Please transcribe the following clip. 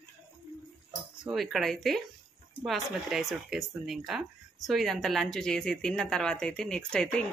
So ఇక్కడైతే basmati rice ఉడికేస్తుంది ఇంకా. So ఇదంతా లంచ్ చేసి తిన్న తర్వాత అయితే నెక్స్ట్ అయితే.